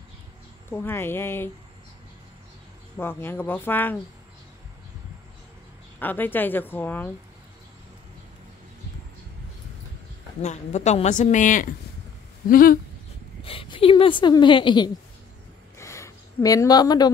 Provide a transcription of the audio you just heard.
ผู้ฮ้ายใหญ่ บอกหยังก็บ่ฟัง เอาแต่ใจเจ้าของ นั่น บ่ต้องมาสะแมะ มีมาสะแมะอีก เหม็นบ่ มาดม